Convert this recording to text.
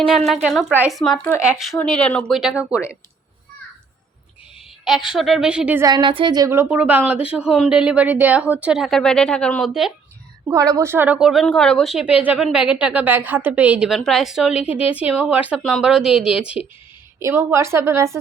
নেন না কেন, প্রাইস মাত্র 199 টাকা করে। 100টার বেশি ডিজাইন আছে, যেগুলো পুরো বাংলাদেশে হোম ডেলিভারি দেওয়া হচ্ছে, ঢাকার বাইরে, ঢাকার মধ্যে। ঘরে বসে অর্ডার করবেন, ঘরে বসেই পেয়ে যাবেন। ব্যাগের টাকা ব্যাগ হাতে পেয়ে দিবেন। প্রাইসটাও লিখে দিয়েছি, ইমো হোয়াটসঅ্যাপ নাম্বারও দিয়ে দিয়েছি। ইমো হোয়াটসঅ্যাপে মেসেজ।